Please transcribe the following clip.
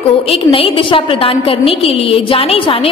को एक नई दिशा प्रदान करने के लिए जाने जाने।